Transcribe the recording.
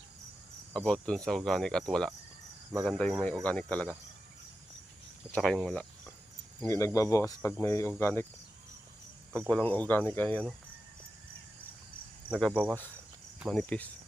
About dun sa organic at wala. Maganda yung may organic talaga. At saka yung wala. Hindi nagbabawas pag may organic. Pag walang organic ay ano, nagabawas, manipis.